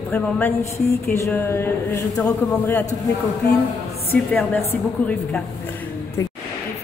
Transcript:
Vraiment magnifique et je te recommanderai à toutes mes copines. Super, merci beaucoup Rivka.